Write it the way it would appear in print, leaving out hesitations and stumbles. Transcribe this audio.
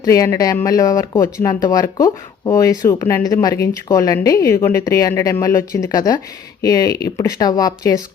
300 ml వరకు వచ్చినంత వరకు ఈ సూప్ని అనేది మరిగించుకోవాలండి. ఇదిగోండి 300 ml వచ్చింది కదా. ఇప్పుడు స్టవ్ ఆఫ్.